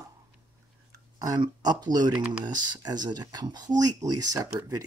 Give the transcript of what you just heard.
I'm uploading this as a completely separate video.